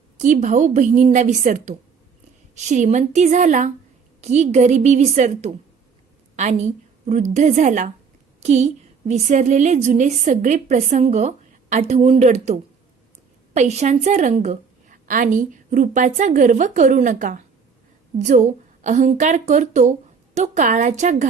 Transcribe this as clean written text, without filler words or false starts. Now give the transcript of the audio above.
की भाऊ बहिणींना विसरतो, श्रीमंती झाला की गरिबी विसरतो आणि वृद्ध झाला की विसरलेले जुने सगळे प्रसंग आठवून रडतो. पैशांचा रंग आणि रूपाचा गर्व करू नका. जो अहंकार करतो तो काळाच्या.